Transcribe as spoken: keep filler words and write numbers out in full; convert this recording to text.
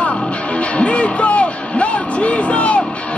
Nico Narciso.